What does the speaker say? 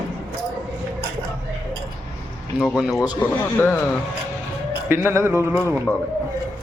ఇంకా కొంచెం పోసుకోవాలి. అంటే పిండి అనేది లూజు లూజుగా ఉండాలి.